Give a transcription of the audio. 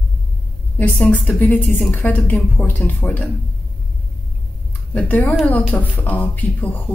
They're saying stability is incredibly important for them. But there are a lot of people who